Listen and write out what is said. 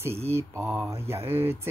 Txiv pog yawm.